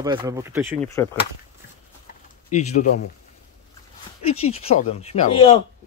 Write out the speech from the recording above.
Wezmę, bo tutaj się nie przepchasz. Idź do domu. Idź, idź przodem, śmiało. Ja.